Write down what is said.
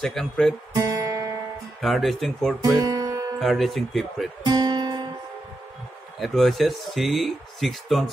Second fret, third string fourth fret, third string fifth fret. এইটো হৈছে C six tone.